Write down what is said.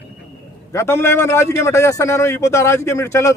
గతంలో ఏమైనా రాజకీయం ఎట్లా చేస్తున్నారో ఈ పొద్దు ఆ రాజకీయం మీరు చెల్లదు.